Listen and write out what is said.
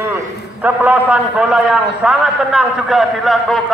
Ceplosan bola yang sangat tenang juga dilakukan.